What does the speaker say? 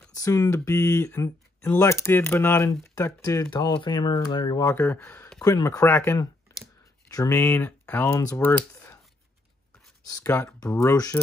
Soon to be elected but not inducted Hall of Famer Larry Walker. Quentin McCracken. Jermaine Allensworth. Scott Brocious.